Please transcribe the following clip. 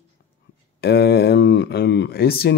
Asian.